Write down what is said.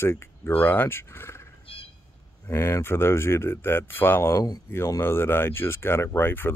Garage. And for those of you that follow, you'll know that I just got it right for